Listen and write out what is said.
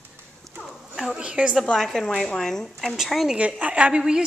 Oh, here's the black and white one. I'm trying to get, Abby, will you